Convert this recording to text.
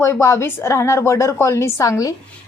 वय 22, राहणार वडर कॉलनी, सांगली.